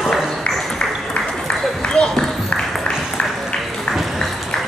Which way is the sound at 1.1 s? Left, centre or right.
Centre.